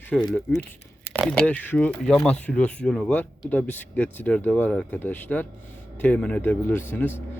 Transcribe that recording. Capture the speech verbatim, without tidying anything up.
Şöyle üç. Bir de şu yama solüsyonu var. Bu da bisikletçilerde var arkadaşlar. Temin edebilirsiniz.